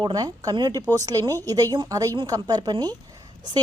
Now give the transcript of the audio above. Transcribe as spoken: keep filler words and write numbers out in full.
போடுறேன். கம்யூனிட்டி போஸ்ட்லேயுமே இதையும் அதையும் கம்பேர் பண்ணி.